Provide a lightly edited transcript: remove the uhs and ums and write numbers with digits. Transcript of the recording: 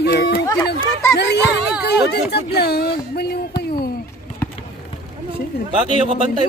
Naririnig kayo dyan sa vlog. Baliw kayo. Baki yung kabantay.